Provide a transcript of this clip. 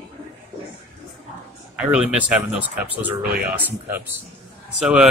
I really miss having those cups. Those are really awesome cups. So,